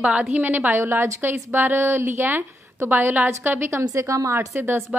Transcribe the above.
बाद ही मैंने बायोलाज का इस बार लिया है, तो बायोलाज का भी कम से कम 8 से 10 बार।